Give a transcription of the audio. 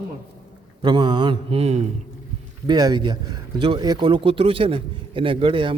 પ્રમાણ. બે આવી ગયા. જો એક ઓલું કૂતરું છે ને, એને ગળે આમ.